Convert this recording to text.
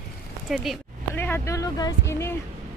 Jadi lihat dulu guys, ini.